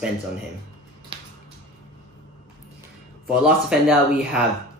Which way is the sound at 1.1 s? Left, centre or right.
Centre.